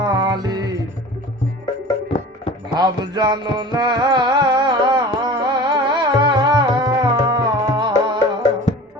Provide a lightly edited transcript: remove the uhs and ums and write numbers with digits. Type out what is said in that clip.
ভাব জানো না।